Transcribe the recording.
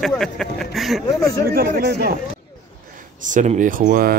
السلام الاخوان.